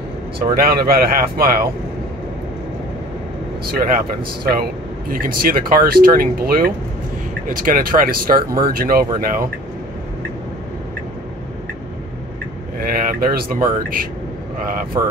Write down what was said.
So we're down about a half mile. Let's see what happens. So you can see the car's turning blue. It's going to try to start merging over now. And there's the merge for